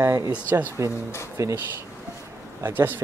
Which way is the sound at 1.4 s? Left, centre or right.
Right.